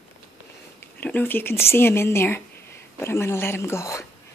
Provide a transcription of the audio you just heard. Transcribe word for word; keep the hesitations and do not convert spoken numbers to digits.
I don't know if you can see him in there, but I'm gonna let him go.